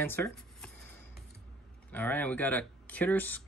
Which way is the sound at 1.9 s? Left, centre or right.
Centre.